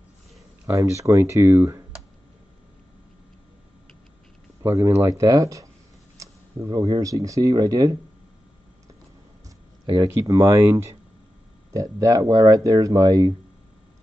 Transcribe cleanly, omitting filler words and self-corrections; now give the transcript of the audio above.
I'm just going to plug them in like that. Move it over here so you can see what I did. I got to keep in mind that that wire right there is my